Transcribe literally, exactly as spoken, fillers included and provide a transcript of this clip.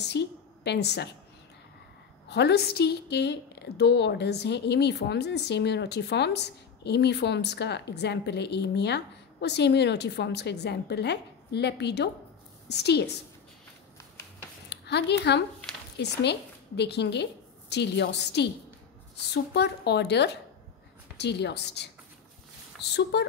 Acipenser. Holostei के दो orders हैं, एमीफॉर्म्स एंड सेमियोनोटिफॉर्म्स। एमीफॉर्म्स का एग्जाम्पल है एमिया और सेमियोनोटिफॉर्म्स का एग्जाम्पल है लेपिडोस्टियस। आगे हम इसमें देखेंगे Teleostei, super order Teleostei. Super.